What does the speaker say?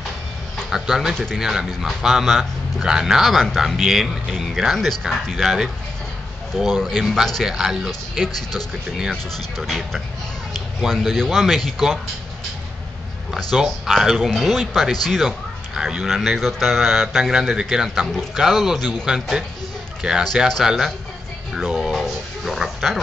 Actualmente tenían la misma fama, ganaban también en grandes cantidades en base a los éxitos que tenían sus historietas. Cuando llegó a México pasó algo muy parecido. Hay una anécdota tan grande de que eran tan buscados los dibujantes que a Cea Salas lo raptaron.